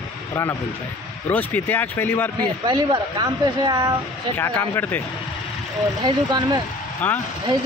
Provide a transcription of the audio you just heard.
पुराना पुल पे। रोज पीते हैं, आज पहली बार पिए? पहली बार काम पे से आया। क्या काम करते? और दही दुकान में। हाँ। दही।